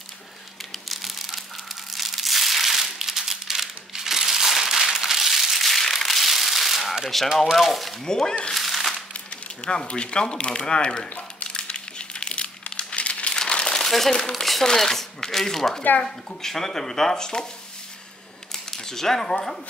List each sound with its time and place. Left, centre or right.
0.7 s a sound: centre
1.9 s crumpling: centre
7.5 s speech: centre
8.0 s speech: centre
8.5 s crumpling: centre
9.1 s speech: left
11.1 s speech: left
11.4 s crumpling: left
13.3 s crumpling: centre
13.8 s speech: centre
18.5 s speech: centre